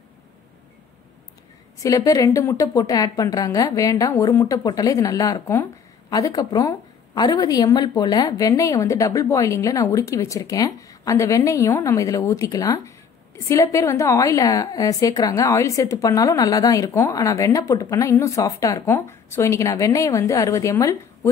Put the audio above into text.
சில பேர் 2 முட்டை போட்டு ஆட் பண்ணுறாங்க, வேண்டாம், ஒரு முட்டை போட்டாலே இது நல்லாயிருக்கும். அதுக்கப்புறம் 60 ml போல் வெண்ணெயை வந்து டபுள் பாயிலிங்கில் நான் உருக்கி வச்சுருக்கேன். அந்த வெண்ணெயும் நம்ம இதில் ஊற்றிக்கலாம். சில பேர் வந்து ஆயிலை சேர்க்குறாங்க. ஆயில் சேர்த்து பண்ணாலும் நல்லா தான் இருக்கும். ஆனால் வெண்ணெய் போட்டு பண்ணால் இன்னும் சாஃப்டாக இருக்கும். ஸோ இன்றைக்கி நான் வெண்ணெயை வந்து 60 ml.